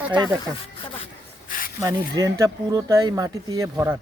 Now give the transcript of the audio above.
এই দেখো, মানে ড্রেনটা পুরোটাই মাটি দিয়ে ভরাট।